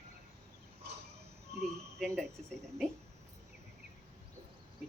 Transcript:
ఇది రెండో ఎక్సర్సైజ్ అండి.